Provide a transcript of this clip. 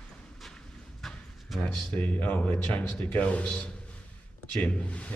That's the, oh, they changed the girls' gym.